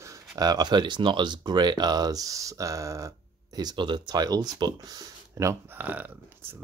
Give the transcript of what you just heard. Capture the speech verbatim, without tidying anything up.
Uh, I've heard it's not as great as uh, his other titles, but you know, uh,